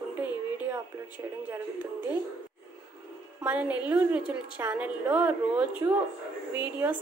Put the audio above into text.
ఈ video upload చేయడం జరుగుతుంది. మన నెల్లూరు రుచుల ఛానల్లో రోజు వీడియోస్.